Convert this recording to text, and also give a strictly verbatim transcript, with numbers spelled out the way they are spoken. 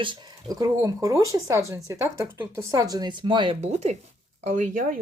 Кругом хороші саджанці, так? Так, тобто саджанець має бути, але я